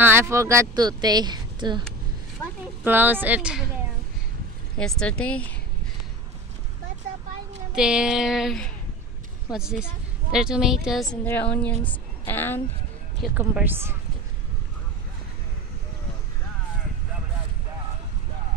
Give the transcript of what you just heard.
I forgot to close it yesterday. There, what's this? There are tomatoes and there are onions and cucumbers.